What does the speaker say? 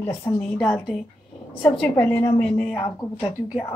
लहसुन नहीं डालते। सबसे पहले ना मैंने आपको बताती हूँ कि।